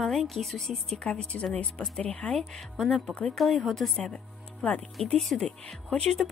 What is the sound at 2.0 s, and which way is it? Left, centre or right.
A woman's voice, left.